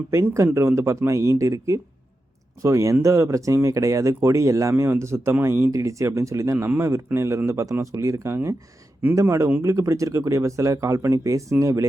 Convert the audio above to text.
பெண் கன்று வந்து பார்த்தோம்னா ஈண்டு இருக்குது. ஸோ எந்த ஒரு பிரச்சனையுமே கிடையாது. கொடி எல்லாமே வந்து சுத்தமாக ஈண்டிடுச்சு அப்படின்னு சொல்லி தான் நம்ம விற்பனையிலேருந்து பார்த்தோம்னா சொல்லியிருக்காங்க. இந்த மாடு உங்களுக்கு பிடிச்சிருக்கக்கூடிய பஸ்ஸில் கால் பண்ணி பேசுங்க. விலை.